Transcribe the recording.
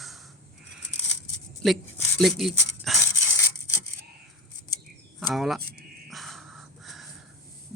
เล็กเล็กอีก เอาละ